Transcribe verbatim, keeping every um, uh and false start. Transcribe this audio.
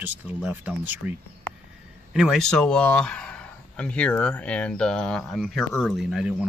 Just to the left down the street. Anyway, so uh, I'm here, and uh, I'm here early, and I didn't want